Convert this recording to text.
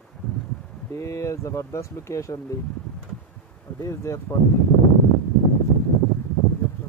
ډېر زبردست لوکیشن دی او ډېر زیات خوند کوي.